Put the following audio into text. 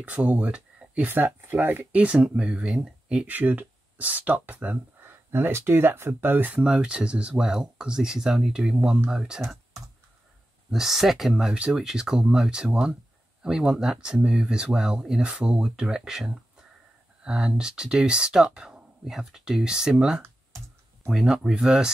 Forward. If that flag isn't moving, it should stop them. Now let's do that for both motors as well, because this is only doing one motor. The second motor, which is called motor 1, and we want that to move as well in a forward direction. And to do stop, we have to do similar. We're not reversing.